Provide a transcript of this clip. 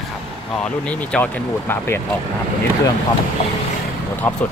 ครับอ๋อรุ่นนี้มีจอ Kenwood มาเปลี่ยนออกนะครับตัวนี้เครื่องท็อป ตัวท็อปสุด